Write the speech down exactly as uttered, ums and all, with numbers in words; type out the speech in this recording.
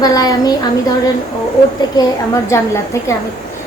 বেলায় আমি আমি ধরেন ও- ওর থেকে, আমার জামিলার থেকে আমি।